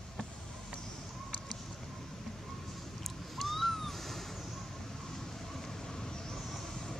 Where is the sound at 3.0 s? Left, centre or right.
Centre.